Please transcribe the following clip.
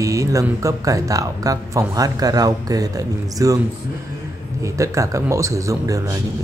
Nâng cấp cải tạo các phòng hát karaoke tại Bình Dương. Thì tất cả các mẫu sử dụng đều là những.